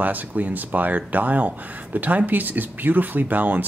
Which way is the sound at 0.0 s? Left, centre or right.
Right.